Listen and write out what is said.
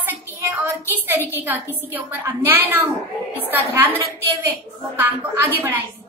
सकती है और किस तरीके का किसी के ऊपर अन्याय ना हो, इसका ध्यान रखते हुए वो काम को आगे बढ़ाएगी।